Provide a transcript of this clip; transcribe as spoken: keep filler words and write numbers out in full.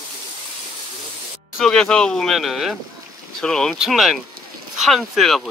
속에서 보면은 저런 엄청난 산세가 보여요.